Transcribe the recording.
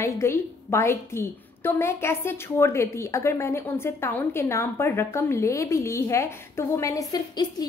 गई बाइक थी, तो मैं कैसे छोड़ देती। अगर मैंने उनसे ताउन के नाम पर रकम ले भी ली है तो वो मैंने सिर्फ इसलिए।